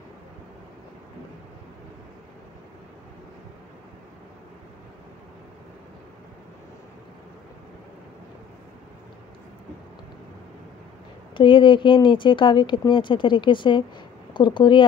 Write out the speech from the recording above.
तो ये देखिए नीचे का भी कितने अच्छे तरीके से कुरकुरी।